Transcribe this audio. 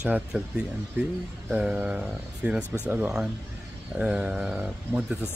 شهادة ال PNP. في ناس بيسألوا عن مدة.